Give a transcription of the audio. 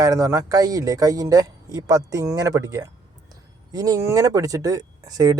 കാര്യം എന്ന് പറഞ്ഞാൽ കൈയില്ലേ, കൈയിന്റെ ഈ പത്തി ഇങ്ങനെ പിടിക്കുക. ഇനി ഇങ്ങനെ പിടിച്ചിട്ട് സൈഡിൽ.